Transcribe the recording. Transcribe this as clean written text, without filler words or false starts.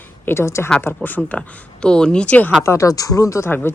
এটা হচ্ছে হাতার পোর্শনটা। তো নিচে হাতাটা ঝুলন্ত থাকবে।